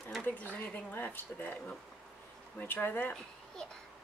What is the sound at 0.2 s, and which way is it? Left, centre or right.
Speech, left.